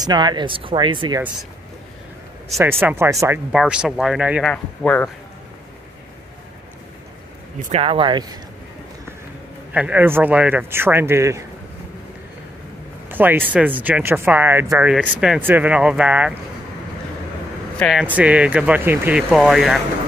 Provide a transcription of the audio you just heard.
It's not as crazy as, say, someplace like Barcelona, you know, where you've got like an overload of trendy places, gentrified, very expensive and all of that. Fancy, good-looking people, you know.